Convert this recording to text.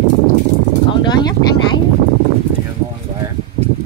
Còn đồ ăn nhấp ăn đại. Ngon ăn hoài.